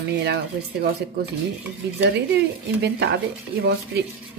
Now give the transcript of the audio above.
Mela, queste cose così, sbizzarritevi, inventate i vostri.